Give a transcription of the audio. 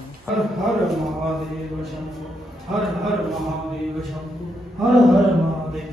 Her her Mahadev Shambhu, Har Har Mahadev Shambhu, Har Har Mahadev.